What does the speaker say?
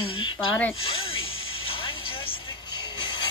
Paret.